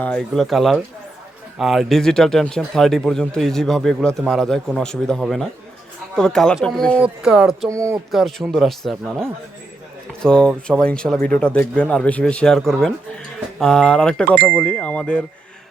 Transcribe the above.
এগুলো কালার আর digital tension 30 পর্যন্ত ইজিভাবে এগুলাতে মারা যায়, কোনো অসুবিধা হবে না। তবে কালারটা চমৎকার চমৎকার সুন্দর আসছে আপনার। হ্যাঁ, তো সবাই ইনশাল্লাহ ভিডিওটা দেখবেন আর বেশি বেশি শেয়ার করবেন। আর আরেকটা কথা বলি, আমাদের